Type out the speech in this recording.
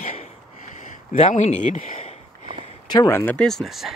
That we need to run the business.